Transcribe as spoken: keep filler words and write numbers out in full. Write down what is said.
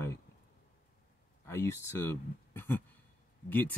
Like, I used to get to